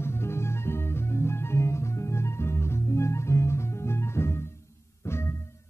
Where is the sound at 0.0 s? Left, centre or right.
Left.